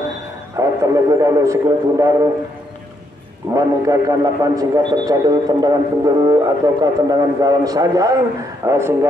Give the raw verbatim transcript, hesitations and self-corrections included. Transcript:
Terlebih dahulu Sikil Bundar meninggalkan lapangan sehingga terjadi tendangan penjuru ataukah tendangan gawang saja, sehingga.